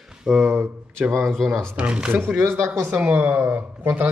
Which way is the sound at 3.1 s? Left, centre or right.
Right.